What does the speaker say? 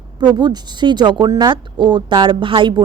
প্রভু শ্রী জগন্নাথ ও তার ভাই।